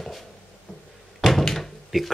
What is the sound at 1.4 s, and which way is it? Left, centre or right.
Door, centre.